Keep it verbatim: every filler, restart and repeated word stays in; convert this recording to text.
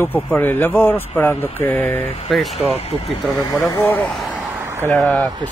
Per il lavoro, sperando che presto tutti troviamo lavoro, che la, che